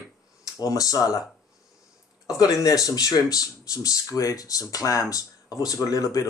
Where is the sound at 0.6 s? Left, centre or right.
Left.